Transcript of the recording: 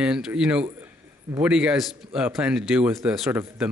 And, you know, what do you guys plan to do with the sort of the